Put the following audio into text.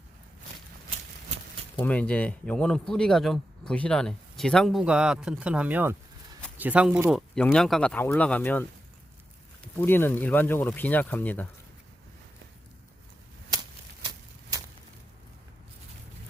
보면 이제 요거는 뿌리가 좀 부실하네. 지상부가 튼튼하면, 지상부로 영양가가 다 올라가면 뿌리는 일반적으로 빈약합니다.